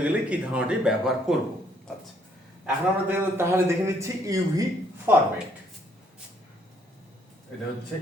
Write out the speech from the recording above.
গেলে কি ধারণাটি ব্যবহার করব। আচ্ছা, এখন আমরা তাহলে দেখে নিচ্ছি ইউভি ফরম্যাট। এটা হচ্ছে।